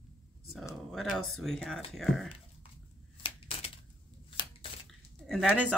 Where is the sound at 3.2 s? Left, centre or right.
Left.